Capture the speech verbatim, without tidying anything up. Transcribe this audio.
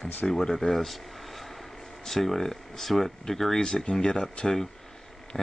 And see what it is. See what it, see what degrees it can get up to.